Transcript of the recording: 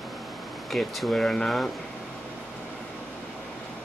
Get to it or not.